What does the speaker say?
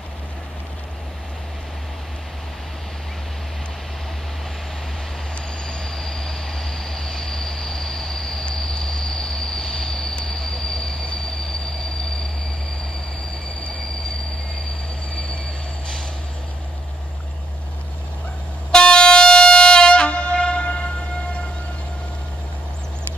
(no speech)